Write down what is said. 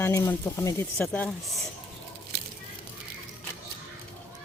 Taniman po kami dito sa taas.